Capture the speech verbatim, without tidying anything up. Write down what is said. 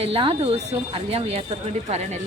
എല്ലാ ദിവസവും അറിയാൻ വയ്യാത്തവർക്ക് വേണ്ടി പറയണം.